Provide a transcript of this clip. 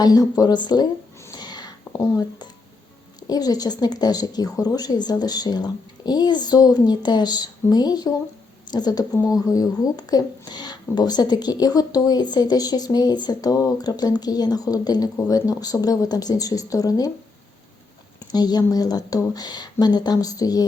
Поросли. От. І вже часник теж який хороший залишила. І ззовні теж мию за допомогою губки, бо все-таки і готується, і десь щось миється, то краплинки є на холодильнику, видно, особливо там з іншої сторони я мила, то в мене там стоїть.